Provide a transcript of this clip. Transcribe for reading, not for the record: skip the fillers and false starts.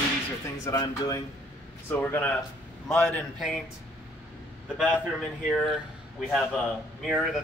These are things that I'm doing. So we're gonna mud and paint the bathroom in here. We have a mirror that